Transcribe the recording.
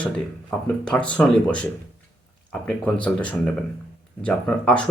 সাথে আপনি পার্সোনালি বসে আপনি কনসালটেশন নেবেন যে আপনার আসল।